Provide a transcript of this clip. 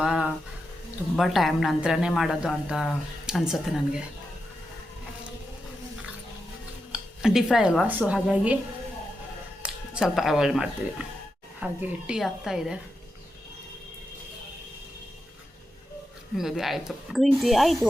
ತುಂಬ ಟೈಮ್ ನಂತರನೇ ಮಾಡೋದು ಅಂತ ಅನಿಸುತ್ತೆ ನನಗೆ. ಡೀಪ್ ಫ್ರೈ ಅಲ್ವಾ, ಸೊ ಹಾಗಾಗಿ ಸ್ವಲ್ಪ ಅವಾಯ್ಡ್ ಮಾಡ್ತೀವಿ. ಹಾಗೆ ಟೀ ಆಗ್ತಾ ಇದೆ, ಮೇ ಬಿ ಆಯಿತು. ಗ್ರೀನ್ ಟೀ ಆಯಿತು.